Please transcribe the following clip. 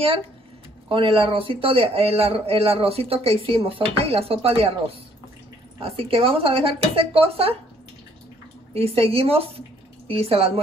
Con el arrocito que hicimos, ok, la sopa de arroz. Así que vamos a dejar que se cosa y seguimos y se las muestro.